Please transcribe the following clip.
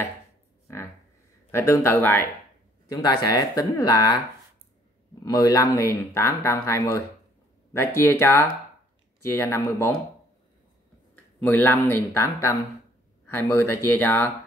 Và tương tự vậy, chúng ta sẽ tính là 15.820 đã chia cho 54. 15.820 ta chia cho